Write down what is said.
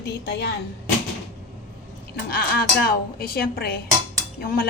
Dita yan. Nang aagaw. Eh, syempre, yung